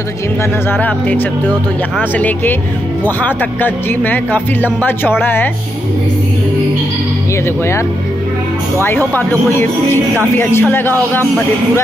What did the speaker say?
तो जिम का नज़ारा आप देख सकते हो। तो यहाँ से लेके वहाँ तक का जिम है, काफ़ी लंबा चौड़ा है। ये देखो यार। तो I hope आप लोग को ये जिम काफ़ी अच्छा लगा होगा। मधेपुरा।